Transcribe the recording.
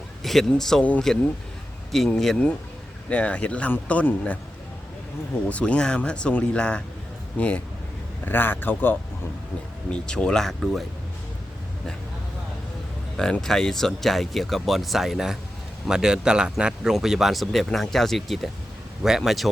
เห็นทรงเห็น กิ่งเห็น เนี่ยเห็นลำต้นนะ โอ้โหสวยงามฮะทรงลีลานี่ รากเขาก็เนี่ยมีโชว์รากด้วย นะ เพราะฉะนั้นใครสนใจเกี่ยวกับบอนไซนะ มาเดินตลาดนัดโรงพยาบาลสมเด็จพระนางเจ้าสิริกิติ์เนี่ยแวะมาชม